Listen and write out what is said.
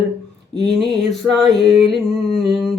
ഇനി ഇസ്രായേലിൻ.